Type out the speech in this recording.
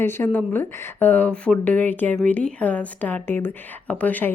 ശേഷം നമ്മൾ ഫുഡ് കഴിക്കാൻ വേണ്ടി സ്റ്റാർട്ട് ചെയ്ത്. അപ്പോൾ.